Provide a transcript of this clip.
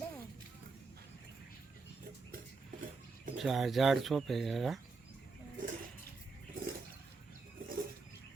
ઝાડ ચોપે છે.